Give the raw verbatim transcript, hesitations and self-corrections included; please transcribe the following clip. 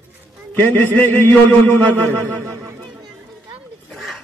Kendisine iyi yolculuklar dileriz.